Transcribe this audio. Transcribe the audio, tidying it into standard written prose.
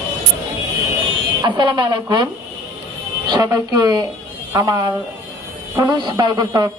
আসসালামু আলাইকুম সবাইকে, আমার পুলিশ ভাইদের তরফ।